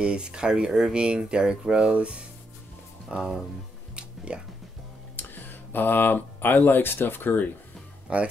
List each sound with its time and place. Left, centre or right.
0.0 s speech: right
3.9 s music: right
5.1 s speech: left
8.1 s speech: right